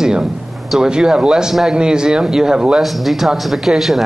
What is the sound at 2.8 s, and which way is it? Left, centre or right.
Speech, centre.